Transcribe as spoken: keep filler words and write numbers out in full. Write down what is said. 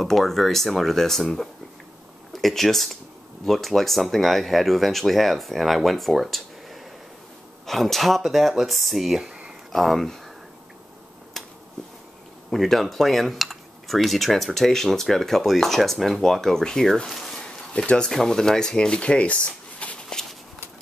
A board very similar to this, and it just looked like something I had to eventually have, and I went for it. On top of that, let's see, um, when you're done playing, for easy transportation, let's grab a couple of these chessmen, walk over here. It does come with a nice handy case.